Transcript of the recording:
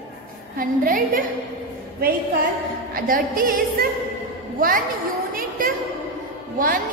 100 vehicle, that is 1 unit, 1.